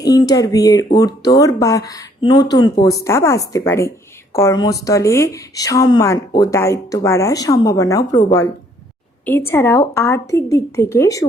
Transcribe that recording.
ইন্টারভিউয়ের উত্তর বা নতুন প্রস্তাব আসতে পারে। কর্মস্থলে সম্মান ও দায়িত্ব বাড়ার সম্ভাবনাও প্রবল। এছাড়াও আর্থিক দিক থেকে।